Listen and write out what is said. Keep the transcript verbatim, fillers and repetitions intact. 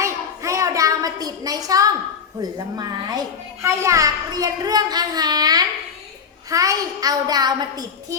ให้เอาดาวมาติดในช่องผลไม้ ถ้าอยากเรียนเรื่องอาหาร ให้เอาดาวมาติดที่